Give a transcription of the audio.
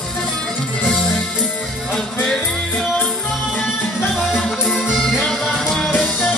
Al peligro no le temo, ni a la muerte.